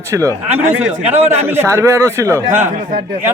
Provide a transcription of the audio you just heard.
ছিল। আমিরও ছিল, এরাও আমির। সার্ভেয়ারও ছিল। হ্যাঁ।